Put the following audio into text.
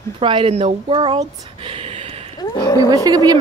Bride in the world. We wish we could be in.